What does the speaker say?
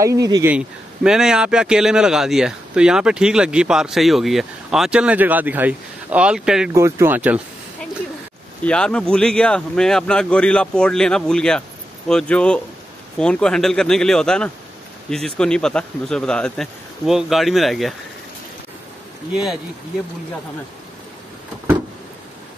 आई नहीं थी कहीं, मैंने यहाँ पे अकेले में लगा दिया है, तो यहाँ पे ठीक लग गई, पार्क सही हो गई है। आंचल ने जगह दिखाई, all credit goes to Aanchal. Thank you. यार मैं भूल ही गया, मैं अपना गोरिल्ला पॉड लेना भूल गया, वो जो फ़ोन को हैंडल करने के लिए होता है ना, ये जिसको नहीं पता मैं उसे बता देते हैं, वो गाड़ी में रह गया। ये है जी, ये भूल गया था मैं।